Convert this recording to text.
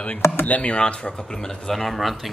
Let me rant for a couple of minutes because I know I'm ranting.